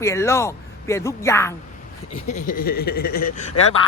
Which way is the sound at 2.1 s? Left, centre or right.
Left.